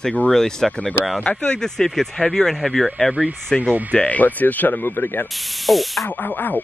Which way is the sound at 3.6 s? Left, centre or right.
Right.